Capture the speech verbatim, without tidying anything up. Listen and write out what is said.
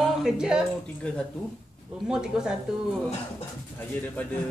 Kerja? Umur tiga puluh satu. Umur tiga puluh satu. Saya daripada.